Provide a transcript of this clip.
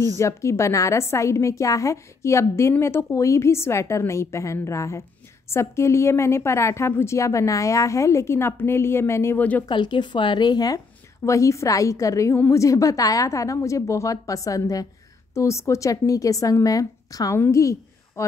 जबकि बनारस साइड में क्या है कि अब दिन में तो कोई भी स्वेटर नहीं पहन रहा है। सबके लिए मैंने पराठा भुजिया बनाया है, लेकिन अपने लिए मैंने वो जो कल के फरे हैं वही फ्राई कर रही हूँ। मुझे बताया था ना, मुझे बहुत पसंद है, तो उसको चटनी के संग मैं खाऊंगी। और।